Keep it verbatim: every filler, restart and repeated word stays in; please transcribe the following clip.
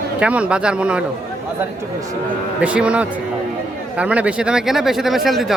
কেমন বাজার মনে হলো? বাজার একটু বেশি। বেশি মনে হচ্ছে, তার মানে বেশি দামে কেনা, বেশি দামে সেল দিতে।